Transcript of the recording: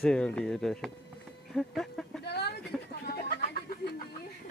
Udah lah, jadi tukang angon aja di sini.